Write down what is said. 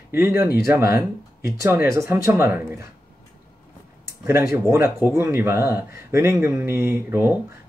1년 이자만 2천에서 3천만 원입니다. 그 당시 워낙 고금리와 은행금리로